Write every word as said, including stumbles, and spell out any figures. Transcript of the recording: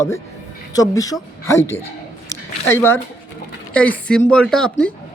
হবে চব্বিশশো হাইটের। এইবার এই সিম্বলটা আপনি।